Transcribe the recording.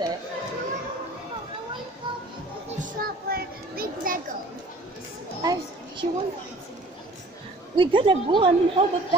I want to go to the shop where big Lego. She wants. We gotta go and how about